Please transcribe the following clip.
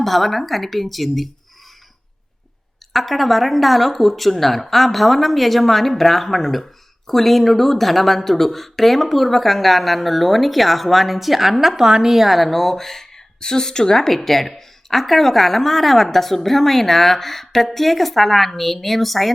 భవనం కనిపించింది. అక్కడ వరండాలో కూర్చున్నాను. ఆ భవనం యజమాని బ్రాహ్మణుడు, కులీనుడు, ధనవంతుడు. ప్రేమపూర్వకంగా నన్ను లోనికి ఆహ్వానించి అన్న పానీయాలను సుష్టుగా పెట్టాడు. అక్కడ ఒక అలమారా వద్ద శుభ్రమైన ప్రత్యేక స్థలాన్ని నేను.